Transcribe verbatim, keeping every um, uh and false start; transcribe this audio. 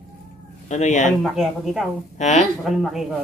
Ano yan? Baka lumaki ako dito. Oh. Ha? Baka lumaki ko.